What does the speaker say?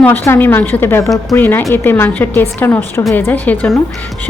মশলা আমি মাংসতে ব্যবহার করি না, এতে মাংসের টেস্টটা নষ্ট হয়ে যায়, সেজন্য।